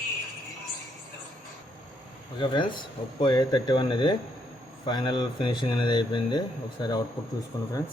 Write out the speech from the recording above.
Okay friends, Oppo A31 ఇది final finishing అనేది అయిపోయింది. ఒకసారి అవుట్పుట్ చూసుకోండి ఫ్రెండ్స్.